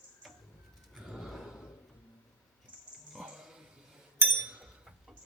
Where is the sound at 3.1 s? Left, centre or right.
Centre.